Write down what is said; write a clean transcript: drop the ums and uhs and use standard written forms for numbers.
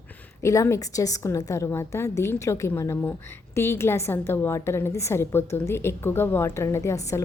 ఇలా మిక్స్ చేసుకున్న తర్వాత దీంట్లోకి మనము టీ గ్లాస్ అంత వాటర్ అనేది సరిపోతుంది. ఎక్కువగా వాటర్ అనేది అస్సలు.